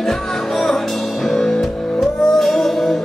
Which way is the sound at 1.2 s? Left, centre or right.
Centre.